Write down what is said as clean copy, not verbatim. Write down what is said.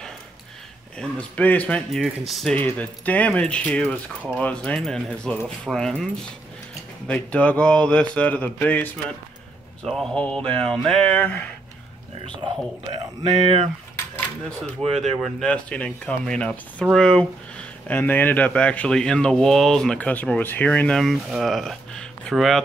In this basement, you can see the damage he was causing and his little friends. They dug all this out of the basement. There's a hole down there. There's a hole down there. And this is where they were nesting and coming up through. And they ended up actually in the walls, and the customer was hearing them throughout.